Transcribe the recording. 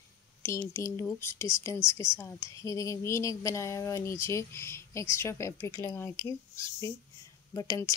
3-3 loops distance के साथ। ये देखें, वी नेक बनाया हुआ और नीचे एक्स्ट्रा फैब्रिक लगा के उस पर बटन्स।